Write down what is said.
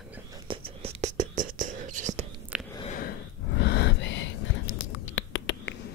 Just rubbing.